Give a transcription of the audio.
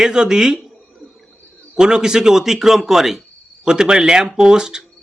যদি কোনো কিছুকে অতিক্রম করে, হতে পারে ল্যাম্প পোস্ট।